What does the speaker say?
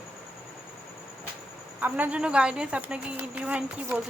আপনার জন্য গাইডেন্স, আপনাকে ডিভাইন কি বলতে?